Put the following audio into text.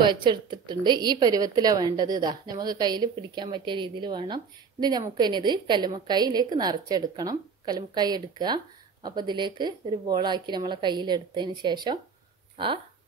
കുഴച്ചെടുത്തിട്ടുണ്ട്. ഈ പരുവത്തിലാണ് വേണ്ടത്. ഇതാ നമുക്ക് കയ്യിൽ പിടിക്കാൻ പറ്റിയ രീതിയിൽ വേണം. ഇനി നമുക്കിനിത് കല്ലുമ്മക്കായിലേക്ക് നിറച്ചെടുക്കണം. കല്ലുമ്മക്കായി എടുക്കുക. അപ്പോൾ ഇതിലേക്ക് ഒരു ബോളാക്കി നമ്മളെ കയ്യിലെടുത്തതിന് ശേഷം ആ